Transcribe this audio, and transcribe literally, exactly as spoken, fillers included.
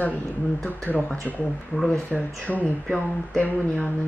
문득 들어가지고 모르겠어요. 중이병 때문이었는지.